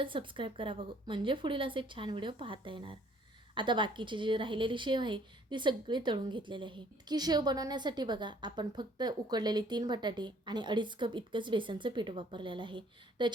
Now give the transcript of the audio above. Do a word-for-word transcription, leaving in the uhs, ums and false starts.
Subscribe करा बघू, म्हणजे पुढील असे छान व्हिडिओ पाहता येणार. आता बाकीची जी राहिलेली शेव आहे ती सगळी तळून घेतलेली आहे. इतकी शेव बनवण्यासाठी बघा आपण फक्त उकडलेले तीन बटाटे आणि अडीच कप इतकंच बेसनचं पीठ वापरलेलं आहे. त्याच्या.